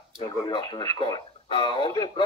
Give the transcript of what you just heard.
nego li osnovne škole. A ovde je